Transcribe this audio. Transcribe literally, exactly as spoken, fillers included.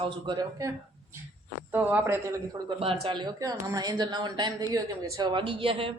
આવશું ઘરે, ઓકે? તો આપણે તે લગી થોડીક વાર બહાર ચાલીએ, ઓકે? અને હમણાં એન્જલ નાવાનો ટાઈમ થઈ ગયો, કેમ કે છ વાગી ગયા છે.